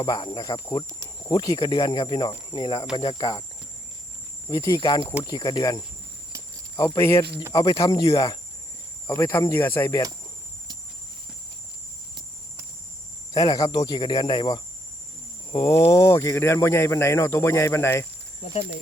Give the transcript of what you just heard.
บ้านนะครับขุดขี้กระเดือนครับพี่น้องนี่ละบรรยากาศ วิธีการขุดขี้กระเดือน เอาไปเฮ็ดเอาไปทำเหยื่อ เอาไปทำเหยื่อใส่เบ็ดใช่แหละครับตัวขี้กระเดือนใดบ่โอ้ขี้กระเดือนบ่ใหญ่ปานไหนเนาะตัวบ่ใหญ่ปานไหน มันท่านได้